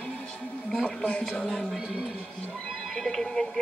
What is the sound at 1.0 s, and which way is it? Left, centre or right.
Speech, left.